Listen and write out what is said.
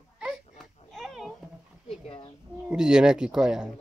Szabad hagyni. Igen. Vigyél neki kaját.